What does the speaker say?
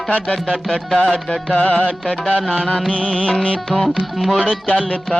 ڈڈا ٹڈا ڈڈا ٹڈا نانا نی، نی توں مڑ چل۔